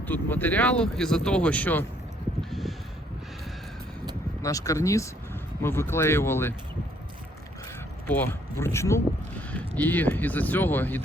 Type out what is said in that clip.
Тут матеріалу із-за того, що наш карніз ми виклеювали по вручну, і із-за цього.